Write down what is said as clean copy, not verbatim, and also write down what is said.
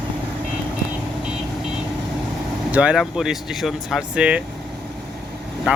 Jayrampur station ছাড়ছে।